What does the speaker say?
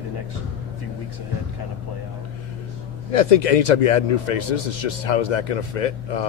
The next few weeks ahead kind of play out? Yeah, I think anytime you add new faces, it's just how is that going to fit?